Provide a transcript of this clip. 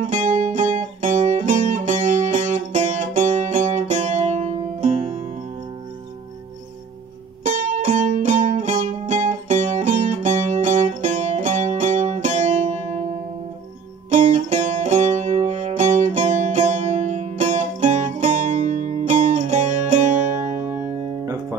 Ev.